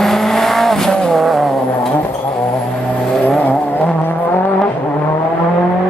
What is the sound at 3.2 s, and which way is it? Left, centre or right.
Vehicle, left.